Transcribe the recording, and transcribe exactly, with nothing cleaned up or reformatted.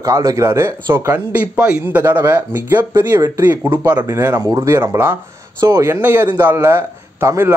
கால் வைக்கிறாரு. ஸோ கண்டிப்பாக இந்த தடவை மிகப்பெரிய வெற்றியை கொடுப்பார் அப்படின்னு நம்ம உறுதியாக நம்பலாம். ஸோ என்னை அறிந்தால தமிழ்.